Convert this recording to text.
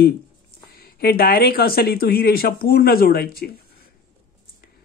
हे डायरेक्ट असं लिहितो, ही रेषा पूर्ण जोडायची.